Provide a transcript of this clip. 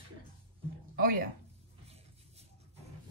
Oh yeah.